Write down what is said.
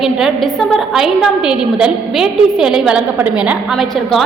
வருகின்ற டிசம்பர் 5ஆம் தேதி முதல் வேட்டி சேலை வழங்கப்படும் என அமைச்சர்.